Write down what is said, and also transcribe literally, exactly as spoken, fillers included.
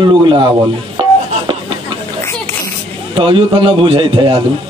लोग ना आवल तैयो तो न बुझैत है आदमी।